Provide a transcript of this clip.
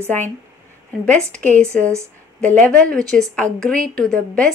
Design. And best case is the level which is agreed to the best.